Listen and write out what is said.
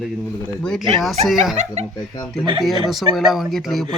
लगीन उलगडायचं. बघितली असं या. मग काय काम? ती म्हणते एकदा सवय लावून घेतली.